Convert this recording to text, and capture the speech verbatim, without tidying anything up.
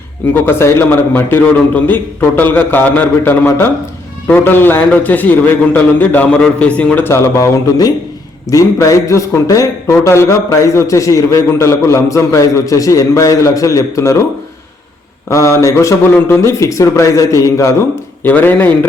ఇంకొక సైడ్లో మనకు మట్టి రోడ్ ఉంటుంది. టోటల్గా కార్నర్ బిట్ అనమాట. టోటల్ ల్యాండ్ వచ్చేసి ఇరవై గుంటలు ఉంది. డామర్ రోడ్ ఫేసింగ్ కూడా చాలా బాగుంటుంది. దీని ప్రైస్ చూసుకుంటే, టోటల్గా ప్రైస్ వచ్చేసి ఇరవై గుంటలకు లంసం ప్రైస్ వచ్చేసి ఎనభై ఐదు లక్షలు చెప్తున్నారు. నెగోషియబుల్ ఉంటుంది. ఫిక్స్డ్ ప్రైస్ అయితే ఏం కాదు. ఎవరైనా ఇంట్రెస్ట్.